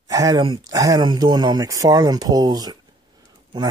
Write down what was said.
I had him doing a McFarlane pose when I